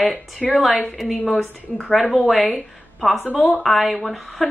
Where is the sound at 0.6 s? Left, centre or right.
Centre.